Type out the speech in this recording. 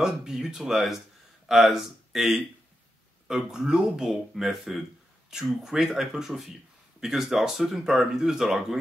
Not be utilized as a global method to create hypertrophy, because there are certain parameters that are going